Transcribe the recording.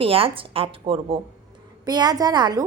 পেঁয়াজ অ্যাড করব। পেঁয়াজ আর আলু।